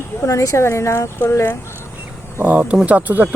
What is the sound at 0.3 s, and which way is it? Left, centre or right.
Speech, left.